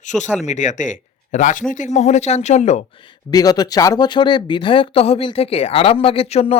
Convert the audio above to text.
Social মিডিয়াতে। রাজনৈতিক মহলে চাঞ্চল্য। বিগত 4 বছরে বিধায়ক তহবিল থেকে আরামবাগের জন্য